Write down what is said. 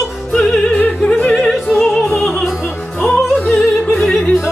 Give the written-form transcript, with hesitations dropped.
Te che isolata ogni.